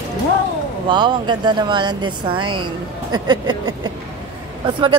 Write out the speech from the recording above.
Wow, ang ganda naman ng design. Mas maganda.